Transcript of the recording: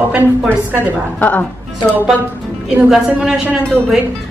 Open pores ka, di ba? Oo. So, pag inugasan mo na siya ng tubig,